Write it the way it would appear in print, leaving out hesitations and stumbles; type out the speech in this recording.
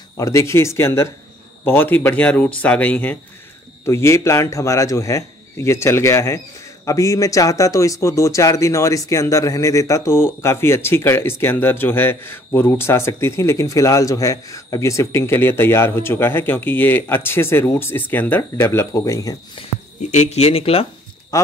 और देखिए इसके अंदर बहुत ही बढ़िया रूट्स आ गई हैं। तो ये प्लांट हमारा जो है ये चल गया है। अभी मैं चाहता तो इसको 2-4 दिन और इसके अंदर रहने देता तो काफ़ी अच्छी इसके अंदर जो है वो रूट्स आ सकती थी, लेकिन फ़िलहाल जो है अब ये शिफ्टिंग के लिए तैयार हो चुका है क्योंकि ये अच्छे से रूट्स इसके अंदर डेवलप हो गई हैं। एक ये निकला।